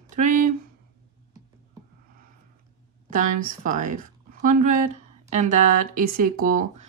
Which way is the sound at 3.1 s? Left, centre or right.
Right.